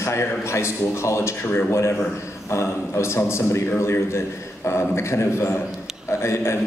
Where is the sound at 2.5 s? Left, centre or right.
Left.